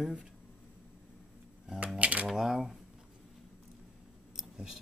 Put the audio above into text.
Removed, and that will allow this to